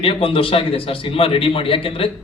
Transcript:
ಹಿಡಿಯೋಕೆ ಒಂದು ವರ್ಷ ಆಗಿದೆ sir cinema ready ಮಾಡಿ. ಯಾಕೆಂದ್ರೆ.